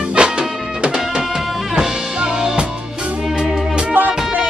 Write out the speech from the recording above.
So